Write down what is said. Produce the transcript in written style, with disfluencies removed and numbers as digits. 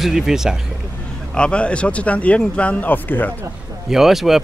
Positive Sache. Aber es hat sich dann irgendwann aufgehört. Ja, es war